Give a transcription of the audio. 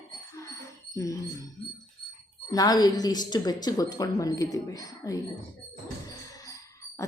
ನಾವು ಇಲ್ಲಿ ಇಷ್ಟು ಬೆಚ್ಚಗೆ ಹೊತ್ಕೊಂಡು ಮಲಗಿದ್ದೀವಿ. ಅಯ್ಯೋ.